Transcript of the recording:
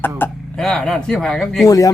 เออนั่น15กับ งูเหลี่ยม